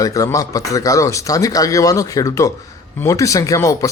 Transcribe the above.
કાર્યક્રમમાં પત્રકારો, સ્થાનિક આગેવાનો, ખેડૂતો મોટી સંખ્યામાં ઉપસ્થિત.